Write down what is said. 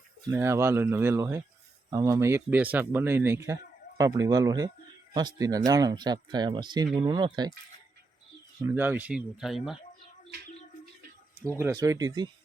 અને આ વાલોનો વેલો છે. આમાં મેં એક બે શાક બનાવી નાખ્યા. પાપડી વાલો છે, મસ્તીના દાણાનું શાક થાય. આમાં શીંગુનું ન થાય અને જો આવી શીંગું થાય. એમાં ઘૂઘરા સોઈટી હતી.